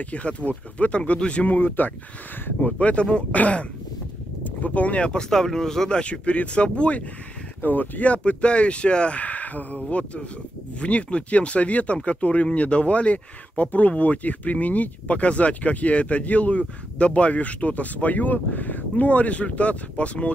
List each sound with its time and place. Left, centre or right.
0.0 s speech: left
1.5 s speech: left
5.3 s speech: centre
7.6 s speech: left